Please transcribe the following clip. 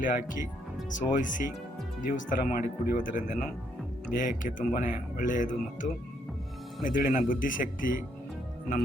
ಹಾಕಿ ಸೋಸಿ ಜ್ಯೂಸ್ ಥರ ಮಾಡಿ ಕುಡಿಯೋದ್ರಿಂದನೂ ದೇಹಕ್ಕೆ ತುಂಬಾ ಒಳ್ಳೆಯದು ಮತ್ತು ಮೆದುಳಿನ ಬುದ್ಧಿಶಕ್ತಿ ನಮ್ಮ.